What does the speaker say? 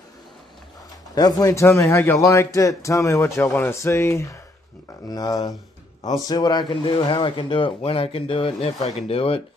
Definitely tell me how you liked it. Tell me what y'all want to see. And I'll see what I can do, how I can do it, when I can do it, and if I can do it.